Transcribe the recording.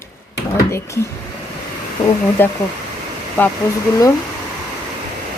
দেখি। ও দেখো পাপোশগুলো।